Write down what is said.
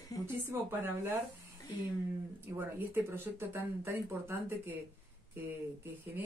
Muchísimo para hablar y bueno, y este proyecto tan, tan importante que genera.